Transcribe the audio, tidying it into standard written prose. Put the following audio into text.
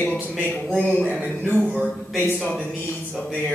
Able to make room and maneuver based on the needs of their